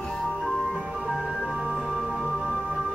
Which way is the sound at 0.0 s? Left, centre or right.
Centre.